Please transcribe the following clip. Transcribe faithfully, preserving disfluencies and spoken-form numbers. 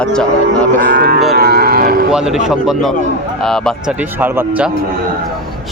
বাচ্চা, আহ, বেশ সুন্দর কোয়ালিটি সম্পন্ন আহ, বাচ্চাটি, ষাঁড় বাচ্চা।